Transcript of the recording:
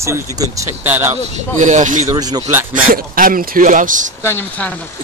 Series, you can check that out. Yeah. Me, the original black man. And who else? Daniel Matanda.